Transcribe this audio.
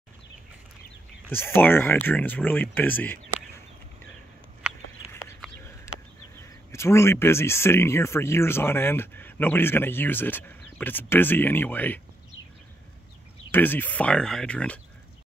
This fire hydrant is really busy. It's really busy sitting here for years on end. Nobody's gonna use it, but it's busy anyway. Busy fire hydrant.